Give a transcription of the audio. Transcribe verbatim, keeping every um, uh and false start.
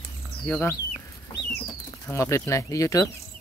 Vô con. Thằng mập địch này đi vô trước.